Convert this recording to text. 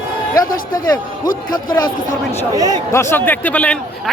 এদেশ থেকে উৎখাত করে আজকে ছাড়বে ইনশাআল্লাহ। দর্শক দেখতে পেলেন।